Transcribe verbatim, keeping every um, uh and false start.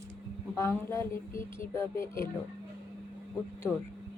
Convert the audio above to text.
বাংলা লিপি কীভাবে এলো? উত্তর।